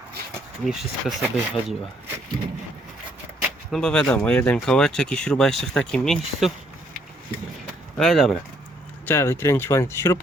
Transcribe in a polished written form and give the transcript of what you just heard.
I wszystko sobie chodziło. No bo wiadomo, jeden kołeczek i śruba jeszcze w takim miejscu. Ale dobra. Trzeba wykręcić ładnie tę śrubkę.